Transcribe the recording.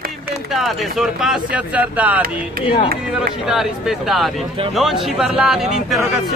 Inventate sorpassi azzardati, limiti di velocità rispettati, non ci parlate di interrogazioni.